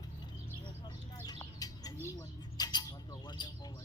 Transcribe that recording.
อายุวันต่อวันยังพอไหว